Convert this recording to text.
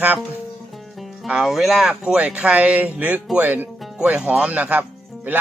ครับ เวลากล้วยไข่หรือกล้วยหอมนะครับ เวลา